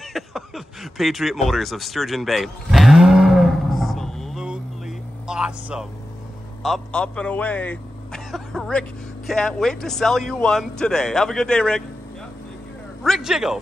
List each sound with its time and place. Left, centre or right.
0.1 s a sound: centre
6.6 s a man's voice: centre
13.0 s speech: centre